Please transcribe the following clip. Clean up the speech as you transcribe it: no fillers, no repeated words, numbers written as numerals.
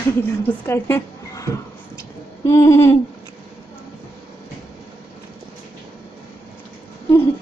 Bwskang.